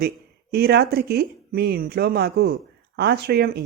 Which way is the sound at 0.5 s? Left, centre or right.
Right.